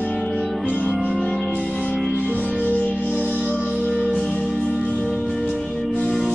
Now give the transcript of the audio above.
(no speech)